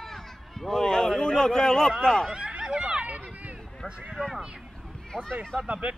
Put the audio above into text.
Jo, Juno, gdje je lopta? Raširi ovamo. Ostaje sad na beku.